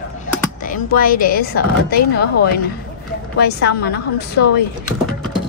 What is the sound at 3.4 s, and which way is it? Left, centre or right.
A woman's voice, left.